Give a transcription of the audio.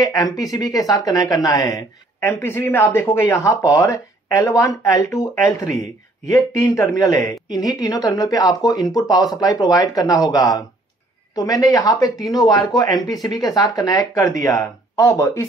MPCB के साथ connect करना है। MPCB में आप देखोगे यहाँ पर L1, L2, L3 ये तीन टर्मिनल है। इन्हीं तीनों टर्मिनल पे आपको input power supply provide करना होगा। तो मैंने यहाँ पे तीनों वायर को MPCB के साथ कनेक्ट कर दिया। अब इस